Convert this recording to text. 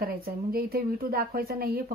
करायचं आहे. म्हणजे इथे V2 दाखवायचं नाहीये.